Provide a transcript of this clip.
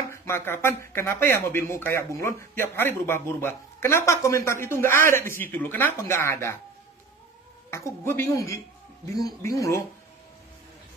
Makapan, kenapa ya mobilmu kayak bunglon tiap hari berubah-berubah? Kenapa komentar itu nggak ada di situ loh? Kenapa nggak ada? Gue bingung, bingung loh.